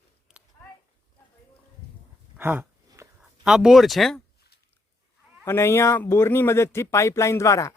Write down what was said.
હા, આ બોર છે અને અહીંયા બોરની મદદથી પાઇપલાઇન દ્વારા.